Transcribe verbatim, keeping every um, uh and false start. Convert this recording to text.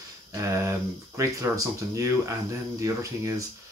Um, great to learn something new. And then the other thing is,